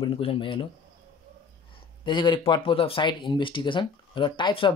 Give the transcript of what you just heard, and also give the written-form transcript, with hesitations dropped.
Important question भइहाल्यो। त्यसै गरी purpose of site investigation raw types of.